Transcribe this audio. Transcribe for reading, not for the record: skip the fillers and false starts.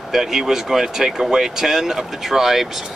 That he was going to take away 10 of the tribes.